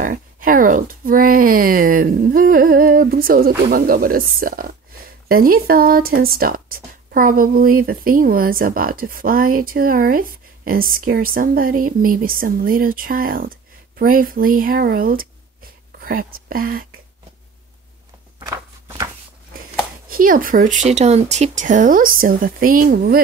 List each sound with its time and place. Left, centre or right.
0.0 s speech: right
20.1 s speech: right